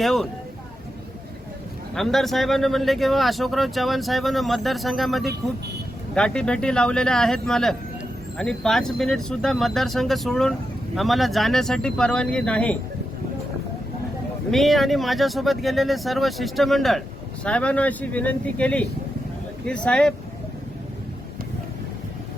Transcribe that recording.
घेऊन आमदार साहेबांना म्हणले की बाबा, अशोकराव चव्हाण साहेबांना मतदारसंघामध्ये खूप गाठीभेटी लावलेल्या आहेत मालक आणि 5 मिनिट सुद्धा मतदारसंघ सोडून आम्हाला जाण्यासाठी परवानगी नाही. मी आणि माझ्यासोबत गेलेले सर्व शिष्टमंडळ साहेबांना अशी विनंती केली की साहेब.